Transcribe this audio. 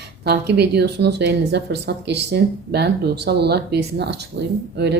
Takip ediyorsunuz ve elinize fırsat geçsin. Ben duygusal olarak birisine açılayım. Öyle.